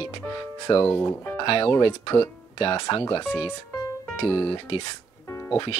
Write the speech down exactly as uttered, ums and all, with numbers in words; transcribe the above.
So I always put the sunglasses to this official.